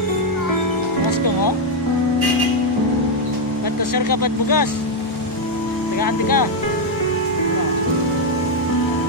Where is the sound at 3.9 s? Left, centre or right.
Left.